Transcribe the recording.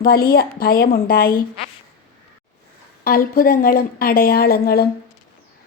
വലിയ ഭയമുണ്ടായി. അത്ഭുതങ്ങളും അടയാളങ്ങളും.